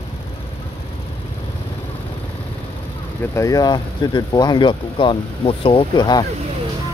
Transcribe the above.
Việt thấy trên tuyến phố Hàng Lược cũng còn một số cửa hàng.